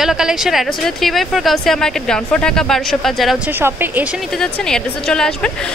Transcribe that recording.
Collection address হচ্ছে 3/4 Gausia market, ground floor, Dhaka 1205। যারা হচ্ছে শপে এসে নিতে যাচ্ছেন এই অ্যাড্রেসে চলে আসবেন।